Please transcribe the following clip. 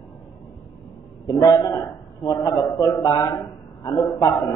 ចម្រើនហ្នឹងឈ្មោះថាបុគ្គលបានអនុបស្ស